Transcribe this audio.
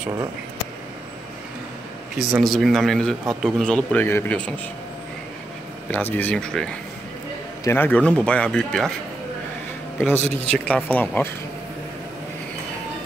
Sonra pizzanızı, bilmem neyinizi, hot dogunuzu alıp buraya gelebiliyorsunuz. Biraz gezeyim şurayı. Genel görünüm bu, bayağı büyük bir yer. Böyle hazır yiyecekler falan var.